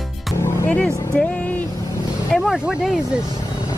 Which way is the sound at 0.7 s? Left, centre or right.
Centre.